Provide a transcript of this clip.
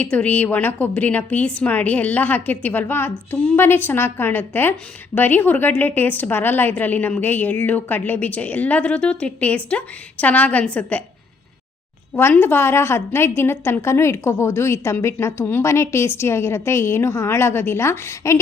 ತುರಿ, ಒಣ ಕೊಬ್ಬರಿನ ಪೀಸ್ ಮಾಡಿ ಎಲ್ಲ ಹಾಕಿರ್ತೀವಲ್ವ, ಅದು ತುಂಬಾ ಚೆನ್ನಾಗಿ ಕಾಣುತ್ತೆ. ಬರೀ ಹುರ್ಗಡ್ಲೆ ಟೇಸ್ಟ್ ಬರಲ್ಲ ಇದರಲ್ಲಿ ನಮಗೆ. ಎಳ್ಳು, ಕಡಲೆ ಬೀಜ ಎಲ್ಲದ್ರದ್ದು ಟೇಸ್ಟ್ ಚೆನ್ನಾಗಿ ಅನಿಸುತ್ತೆ. ಒಂದು ವಾರ 15 ದಿನದ ತನಕನೂ ಇಟ್ಕೋಬೋದು ಈ ತಂಬಿಟ್ಟನ್ನ. ತುಂಬಾ ಟೇಸ್ಟಿಯಾಗಿರುತ್ತೆ, ಏನೂ ಹಾಳಾಗೋದಿಲ್ಲ. ಆ್ಯಂಡ್.